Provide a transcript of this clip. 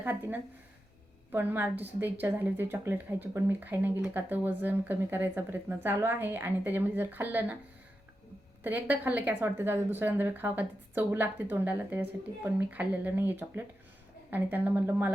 खाती ना, पण माझी सुद्धा इच्छा झाली होती चॉकलेट खायची, पण मी खायना गेले का तर वजन कमी करायचा प्रयत्न चालू आहे. आणि त्याच्यामध्ये जर खाल्लं ना तर एकदा खाल्लं की असं वाटतं जाऊ दे, दुसऱ्यांदा बी खावं का, तिची चव लागते तोंडाला त्याच्यासाठी. पण मी खाल्लेलं नाही आहे चॉकलेट. आणि त्यांना म्हणलं मला.